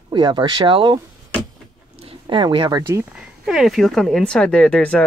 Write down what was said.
We have our shallow, and we have our deep. And if you look on the inside there, there's